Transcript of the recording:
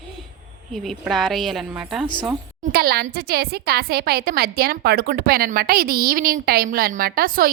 ఇవి ఇప్పుడు ఆరేయాలన్నమాట. సో ఇంకా లంచ్ చేసి కాసేపు అయితే మధ్యాహ్నం పడుకుండిపోయాను అనమాట. ఇది ఈవినింగ్ టైంలో అనమాట. సో.